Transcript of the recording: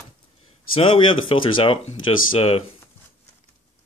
So now that we have the filters out, just